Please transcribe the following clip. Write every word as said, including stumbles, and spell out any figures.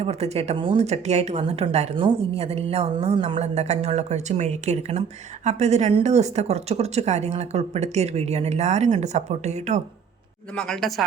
പുറത്ത് ചേട്ടൻ മൂന്ന് ചട്ടിയായിട്ട് വന്നിട്ടുണ്ടായിരുന്നു. ഇനി അതെല്ലാം ഒന്ന് നമ്മളെന്താ കഞ്ഞിവെള്ളമൊക്കെ ഒഴിച്ച് മെഴുക്കിയെടുക്കണം. അപ്പോൾ ഇത് രണ്ട് ദിവസത്തെ കുറച്ച് കുറച്ച് കാര്യങ്ങളൊക്കെ ഉൾപ്പെടുത്തിയ ഒരു വീഡിയോ ആണ്. എല്ലാവരും കണ്ട് സപ്പോർട്ട് ചെയ്യും കേട്ടോ. ഇത് മകളുടെ.